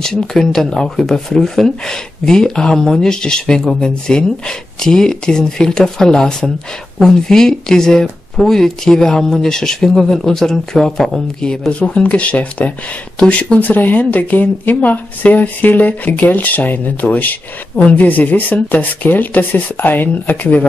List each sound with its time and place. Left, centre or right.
0.0 s speech: centre; by 20.6 s left